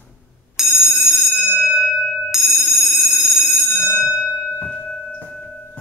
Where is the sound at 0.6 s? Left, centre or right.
Centre.